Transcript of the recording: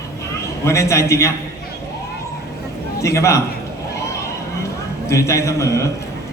ไว้ในใจจริงอะ จริงหรือเปล่า อยู่ในใจเสมอ